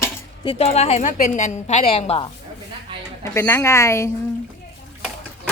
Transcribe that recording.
ติดต่อว่าให้มาเป็นอันผาแดงบ่ ให้เป็นนางไอ